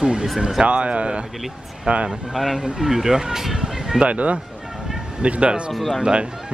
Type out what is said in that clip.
Sollys inne og sånn, så det ødelegger litt. Jeg er enig. Men her er den sånn urørt. Deilig, det. Like deilig som Altså, det er deg.